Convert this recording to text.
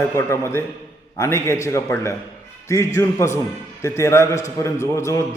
हायकोर्टामध्ये अनेक याचिका पडल्या. 30 जूनपासून ते 13 ऑगस्टपर्यंत जवळजवळ.